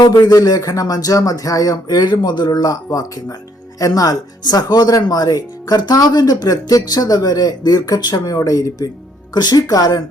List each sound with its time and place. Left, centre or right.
0.0 s speech: left
8.4 s speech: left
9.3 s speech: left